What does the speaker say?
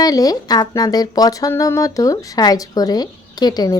চাইলে আপনাদের পছন্দ মতো সাইজ করে কেটে নিতে।